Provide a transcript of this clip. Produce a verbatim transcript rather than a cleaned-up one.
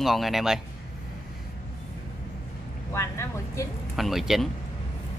Ngon anh em ơi. Hoành nó mười chín. Hoành mười chín.